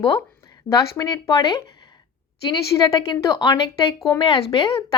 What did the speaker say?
10 minute পরে চিনি শিরাটা কিন্তু অনেকটাই কমে আসবে।